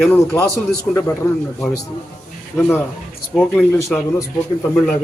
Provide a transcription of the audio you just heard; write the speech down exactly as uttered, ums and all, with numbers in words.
నేను నువ్వు క్లాసులు తీసుకుంటే బెటర్ అని నేను భావిస్తున్నాను. ఏదన్నా స్పోకెన్ ఇంగ్లీష్ లాగానో, స్పోకెన్ తమిళ్ లాగా.